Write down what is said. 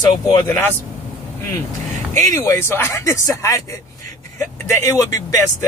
So forth. And anyway, so I decided that it would be best that